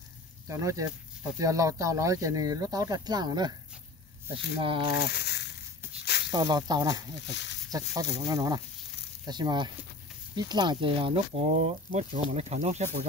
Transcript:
Cov no ces thaum twg laug txaus lawm ces nws lub taub dlaj dlaaj na. Tab sis mas tsis tau laug txaus na, txhob tsis zoo no na. Tab sis mas pib dlaaj ces hnub puav muab tsuav mam li khaws noob saib puas zoo.